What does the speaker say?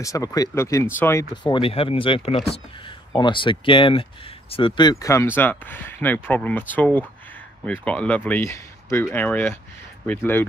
Let's have a quick look inside before the heavens open on us again. So the boot comes up, no problem at all. We've got a lovely boot area with load.